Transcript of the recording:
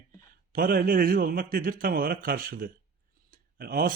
Parayla rezil olmak nedir? Tam olarak karşılığı. Yani